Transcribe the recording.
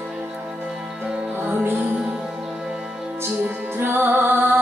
আমি চিত্র।